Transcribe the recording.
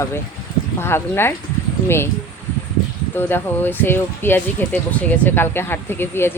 হবে, ভাগনার মেয়ে। তো দেখো সেও পেঁয়াজি খেতে বসে গেছে, কালকে হাট থেকে পেঁয়াজি।